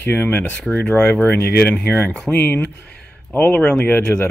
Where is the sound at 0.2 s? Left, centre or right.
Left.